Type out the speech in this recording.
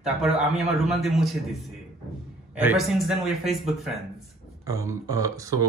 তারপর আমি আমার রুমাল দিয়ে মুছে দিছি। Ever since then we are Facebook friends. So.